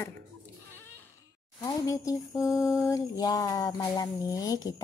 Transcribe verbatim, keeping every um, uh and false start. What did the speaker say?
Hai beautiful. Ya, malam ni kita